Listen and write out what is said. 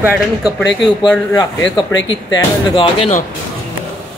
Pattern कपड़े के ऊपर रख के, कपड़े की तह लगा के ना।